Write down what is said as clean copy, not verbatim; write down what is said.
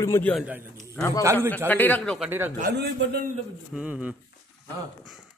મજા. ચાલુ થઈ, ચાલુ. કાઢી રાખજો, કાઢી રાખજો. ચાલુ થઈ બટન. હમ. હા.